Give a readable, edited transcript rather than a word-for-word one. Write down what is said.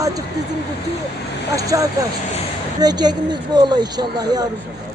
Azıcık dizim tutuyor, aşağı kaçtı. Geleceğimiz bu ola inşallah yavrum.